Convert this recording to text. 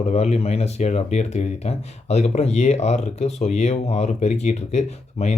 Value -7 அப்படியே எடுத்து எழுதிட்டேன். அதுக்கப்புறம் ஏஆர் இருக்குது. ஸோ ஏவும் ஆரும் பெருக்கிட்டு இருக்குது.